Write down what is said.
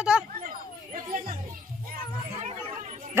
तो।